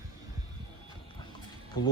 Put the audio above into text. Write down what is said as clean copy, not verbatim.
Бул.